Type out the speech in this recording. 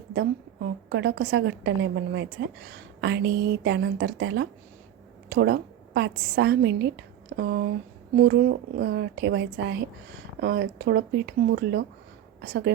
एकदम कडक असा घट्ट नाही बनवायचा आहे. आणि त्यानंतर त्याला थोडं 5-6 मिनिट मुरून ठेवायचं आहे. थोडं पीठ मुरलं, सगळे.